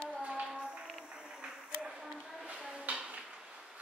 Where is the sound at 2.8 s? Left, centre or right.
Right.